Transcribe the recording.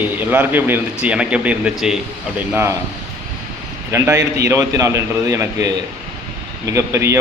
எல்லாருக்கும் எப்படி இருந்துச்சு, எனக்கு எப்படி இருந்துச்சு அப்படின்னா, 2024ன்றது எனக்கு மிகப்பெரிய.